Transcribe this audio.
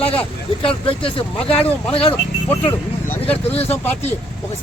Record break చేసి మగాడు మనగాడు పుట్టడు. ఎందుకంటే తెలుగుదేశం పార్టీ ఒక.